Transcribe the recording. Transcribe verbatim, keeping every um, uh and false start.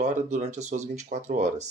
hora durante as suas vinte e quatro horas.